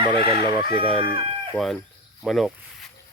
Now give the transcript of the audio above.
Maray kan lawas ni kan kuan, manok.